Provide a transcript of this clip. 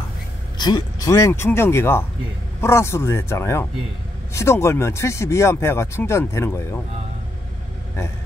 주행 충전기가 예. 플러스로 됐잖아요. 예. 시동 걸면 72A가 충전되는 거예요. 아. 네.